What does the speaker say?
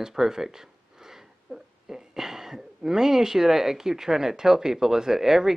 Is perfect. The main issue that I keep trying to tell people is that every